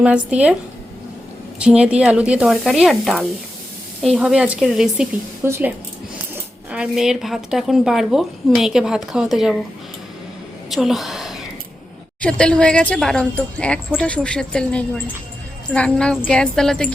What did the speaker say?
মাছ দিয়ে, ঝিঙে দিয়ে, আলু দিয়ে তরকারি আর ডাল, এই হবে আজকের রেসিপি, বুঝলে? আর মেয়ের ভাতটা এখন বাড়বো, মেয়েকে ভাত খাওয়াতে যাব। চলো। সর্ষের তেল হয়ে গেছে বাড়ন্ত, এক ফোঁটা সর্ষের তেল নেই ঘরে। রান্না গ্যাস জ্বালাতে।